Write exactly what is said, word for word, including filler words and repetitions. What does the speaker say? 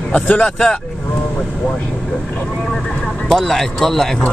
الثلاثاء. طلعي طلعي هون.